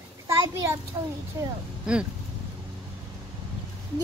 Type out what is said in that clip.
'Cause I beat up Tony too.